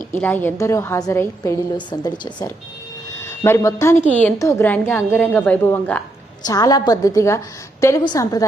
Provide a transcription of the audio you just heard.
ఇలా ఎందరో హాజరై పెళ్లిలో సందడి చేశారు. మరి మొత్తానికి ఎంతో గ్రాండ్గా, అంగరంగ వైభవంగా, చాలా పద్ధతిగా తెలుగు సాంప్రదాయ.